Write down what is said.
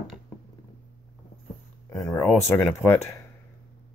And we're also going to put